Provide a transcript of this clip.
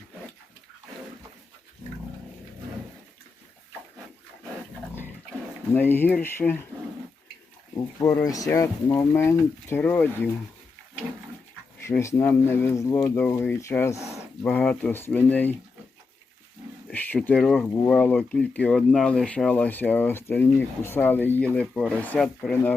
Найгірше у поросят момент родів. Щось нам не везло довгий час, багато свиней. З чотирьох бувало, тільки одна лишалася, а остальні кусали, їли поросят при.